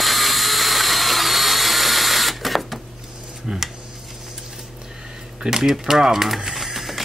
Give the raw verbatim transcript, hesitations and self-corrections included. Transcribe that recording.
Hmm. Could be a problem.